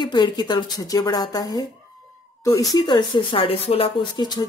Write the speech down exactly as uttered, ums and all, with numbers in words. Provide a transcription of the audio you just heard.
पेड़ की तरफ छज्जे बढ़ाता है। तो इसी तरह से साढ़े सोलह को उसके।